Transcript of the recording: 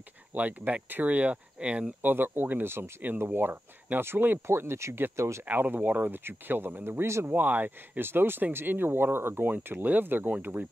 Like bacteria and other organisms in the water. Now, it's really important that you get those out of the water or that you kill them. And the reason why is those things in your water are going to live, they're going to